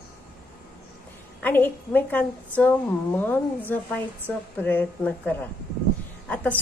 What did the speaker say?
आणि एकमेकांचं मन जपायचं प्रयत्न करा. आता.